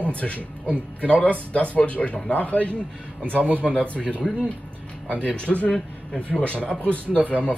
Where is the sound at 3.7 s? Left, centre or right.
Left.